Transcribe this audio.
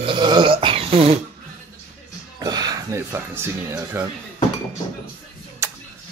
I need a fucking ciggy now, I can't.